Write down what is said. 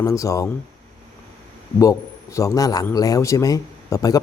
ำลังสอง บวก2หน้าหลังแล้วใช่ไหมต่อไปก็